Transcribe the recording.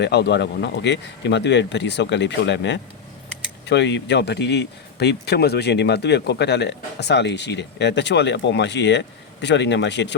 အောက်သွားတော့ပေါ့နော်။ Okay ဒီမှာသူ့ရဲ့ battery socket လေးဖြုတ်လိုက်မယ်ဖြုတ်ပြီးကျွန်တော် battery ဘေးဖြုတ်မယ်ဆိုရင်ဒီမှာသူ့ရဲ့ cocket ထားတဲ့အစလေးရှိတယ်အဲတချို့ကလည်းအပေါ်မှာရှိတယ်တချို့ဒီနေရာမှာရှိတယ်။